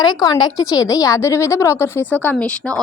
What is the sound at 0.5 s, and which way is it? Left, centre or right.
Speech, left.